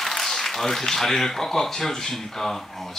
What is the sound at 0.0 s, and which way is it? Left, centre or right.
Speech, centre.